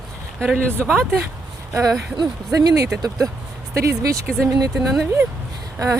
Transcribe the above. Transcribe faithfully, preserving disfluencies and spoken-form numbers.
реалізувати, е, ну, замінити, тобто старі звички замінити на нові. Е,